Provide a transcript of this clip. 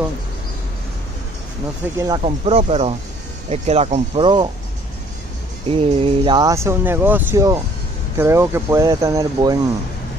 No sé quién la compró, pero el que la compró y la hace un negocio, creo que puede tener buen.